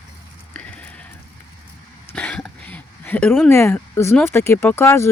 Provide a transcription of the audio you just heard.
Руни знов таки показують.